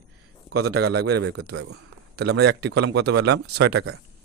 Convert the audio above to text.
কত টাকা লাগবে এটা বের করতে পারবো। তাহলে আমরা একটি কলম কত পেলাম? 6 টাকা।